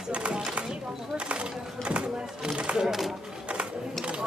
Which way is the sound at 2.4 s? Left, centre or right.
Right.